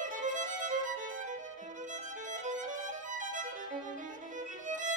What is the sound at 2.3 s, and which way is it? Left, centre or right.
Violin, right.